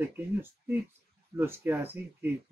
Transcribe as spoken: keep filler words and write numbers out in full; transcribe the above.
Pequeños tips los que hacen que.